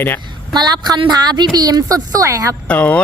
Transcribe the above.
เนี่ย มารับคำท้าพี่บีมสุดสวยครับ โอ้